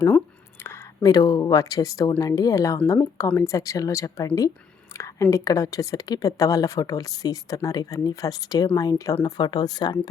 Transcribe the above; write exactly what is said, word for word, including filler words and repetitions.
మీరు వాచ్ చేస్తూ ఉండండి. ఎలా ఉందో మీకు కామెంట్ సెక్షన్లో చెప్పండి. అండ్ ఇక్కడ వచ్చేసరికి పెద్దవాళ్ళ ఫొటోస్ తీస్తున్నారు. ఇవన్నీ ఫస్ట్ మా ఇంట్లో ఉన్న ఫొటోస్ అండ్.